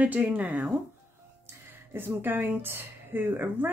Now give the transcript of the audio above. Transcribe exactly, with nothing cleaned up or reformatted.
I'm going to do now is I'm going to arrange.